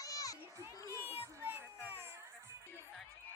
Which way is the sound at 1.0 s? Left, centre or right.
Right.